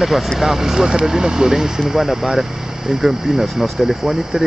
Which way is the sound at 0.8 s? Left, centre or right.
Right.